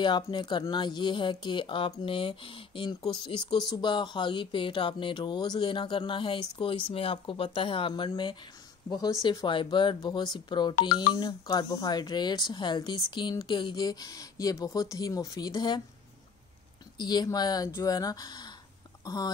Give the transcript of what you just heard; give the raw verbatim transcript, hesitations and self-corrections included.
आपने करना ये है कि आपने इनको इसको सुबह खाली पेट आपने रोज़ लेना करना है इसको। इसमें आपको पता है आमंड में बहुत से फाइबर, बहुत सी protein, carbohydrates, healthy skin के लिए ये बहुत ही मुफीद है। ये हमारा जो है ना, हाँ।